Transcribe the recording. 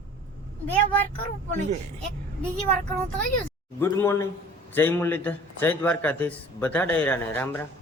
બે વાર કરું પણ એક બીજી વાર કરું તો હજુ. ગુડ મોર્નિંગ, જય મુરલીધર, જય દ્વારકાધીશ, બધા ડાયરાને રામ રામ.